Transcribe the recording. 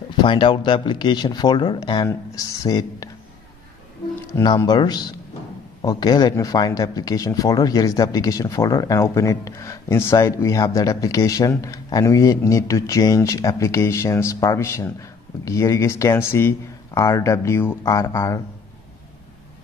Find out the application folder and set numbers. Okay, let me find the application folder. Here is the application folder and open it. Inside we have that application, and we need to change application's permission. Here you guys can see RWRR.